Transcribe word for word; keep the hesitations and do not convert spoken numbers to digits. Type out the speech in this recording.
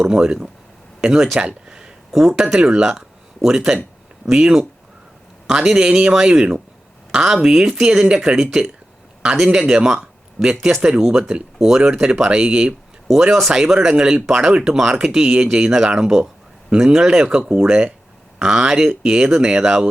ഓർമ്മ വരുന്നു. എന്ന് വെച്ചാൽ കൂട്ടത്തിലുള്ള ഒരുത്തൻ വീണു, അതിദയനീയമായി വീണു. ആ വീഴ്ത്തിയതിന്റെ ക്രെഡിറ്റ്, അതിന്റെ ഗമ വ്യത്യസ്ത രൂപത്തിൽ ഓരോരുത്തർ പറയുകയും ഓരോ സൈബറിടങ്ങളിൽ പടവിട്ട് മാർക്കറ്റ് ചെയ്യുകയും ചെയ്യുന്ന കാണുമ്പോൾ നിങ്ങളുടെയൊക്കെ കൂടെ ആര്, ഏത് നേതാവ്.